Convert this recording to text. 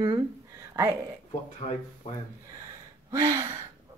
What type? When? Well,